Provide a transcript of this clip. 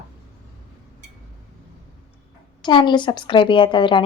Channel subscribe ചെയ്യാത്തവരാണ്.